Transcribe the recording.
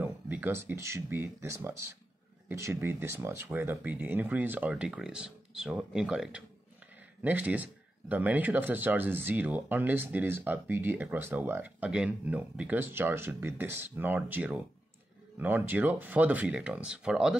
No, because it should be this much. It should be this much, whether PD increase or decrease. So incorrect. Next is, the magnitude of the charge is 0 unless there is a PD across the wire. Again, no, because charge should be this, not 0. Not 0 for the free electrons. For other